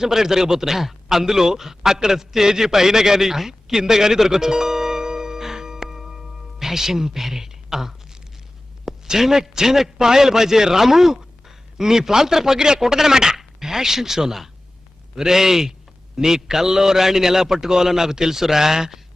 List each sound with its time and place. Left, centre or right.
0.0 s a man's voice: centre